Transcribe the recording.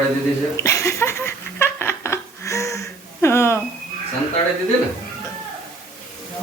દીધી છે. હા. સંતાડી દીધી ને.